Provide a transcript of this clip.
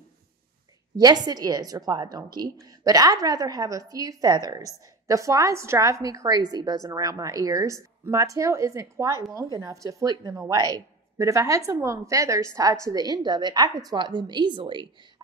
Yes, it is, replied Donkey, but I'd rather have a few feathers. The flies drive me crazy buzzing around my ears. My tail isn't quite long enough to flick them away, but if I had some long feathers tied to the end of it, I could swat them easily.